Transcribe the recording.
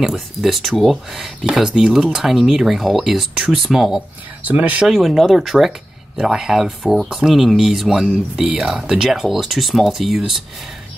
It with this tool because the little tiny metering hole is too small. So I'm going to show you another trick that I have for cleaning these when the jet hole is too small to use.